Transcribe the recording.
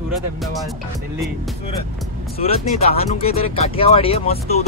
सूरत, अहमदाबाद, दिल्ली। सूरत। सूरत नहीं, दहानू के इधर एक काठियावाड़ी है मस्त। उधर।